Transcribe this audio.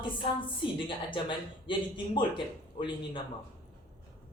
Sangsi dengan ancaman yang ditimbulkan oleh Nirnama.